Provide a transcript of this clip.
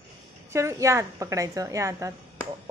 शरू, या हात पकडायचं, या हातात.